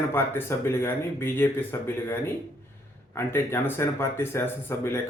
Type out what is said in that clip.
Party సభ్యులు కానీ BJP సభ్యులు కానీ, అంటే జనసేన పార్టీ శాసనసభ్యులే.